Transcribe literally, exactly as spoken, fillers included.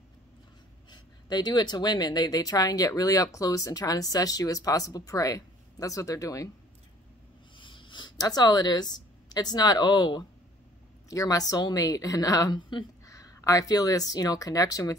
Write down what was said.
They do it to women. They, they try and get really up close and try and assess you as possible prey. That's what they're doing. That's all it is. It's not, oh, you're my soulmate, and um, I feel this, you know, connection with